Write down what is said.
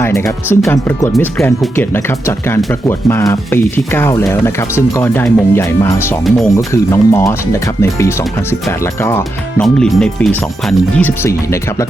นะครับซึ่งการประกวดมิสแกรนด์ภูเก็ตนะครับจัดการประกวดมาปีที่ 9 แล้วนะครับซึ่งก็ได้มงใหญ่มา 2 มงก็คือน้องมอสนะครับในปี 2018 แล้วก็น้องหลินในปี 2024 นะครับแล้ว